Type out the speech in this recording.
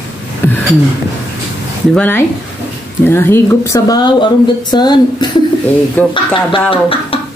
Di ba, Nay? Ya, higop sabaw, aron gatsan. Higop kabaw.